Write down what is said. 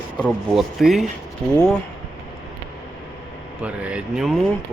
Роботи по передньому.